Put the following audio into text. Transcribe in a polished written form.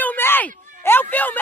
Filmei! Eu filmei!